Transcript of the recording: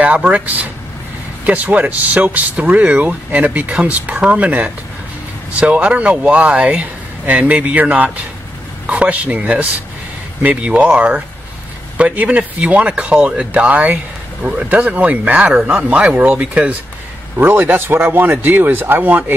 Fabrics, guess what? It soaks through and it becomes permanent. So I don't know why, and maybe you're not questioning this, maybe you are, but even if you want to call it a dye, it doesn't really matter, not in my world, because really that's what I want to do is I want a